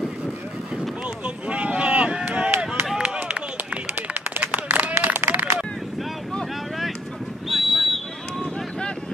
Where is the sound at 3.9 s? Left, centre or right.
Right.